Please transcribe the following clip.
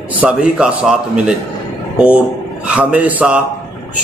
सभी का साथ मिले और हमेशा।